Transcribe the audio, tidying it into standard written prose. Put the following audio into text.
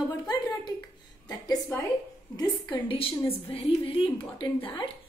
About quadratic. That is why this condition is very, very important, that